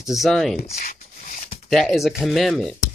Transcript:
designs. That is a commandment.